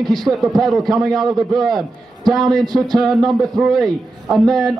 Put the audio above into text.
He slipped the pedal coming out of the berm, down into turn number 3, and then